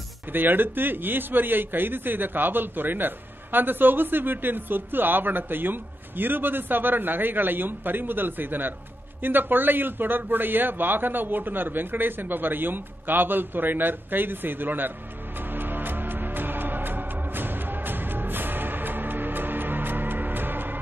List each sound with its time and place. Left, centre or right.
0.3 s a man's voice: right
15.5 s music: right